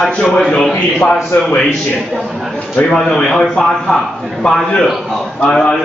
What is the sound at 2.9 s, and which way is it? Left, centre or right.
A man's voice, centre.